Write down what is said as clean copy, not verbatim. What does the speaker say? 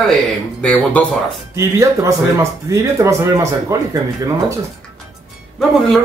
De 2 horas. Tibia te vas a ver más alcohólica, ni que no manches. No, pues lo